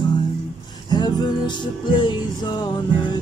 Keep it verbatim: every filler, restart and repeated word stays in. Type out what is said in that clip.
Heaven is a place on earth.